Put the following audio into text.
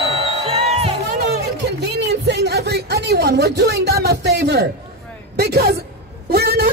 So we're not inconveniencing anyone. We're doing them a favor. Because we're not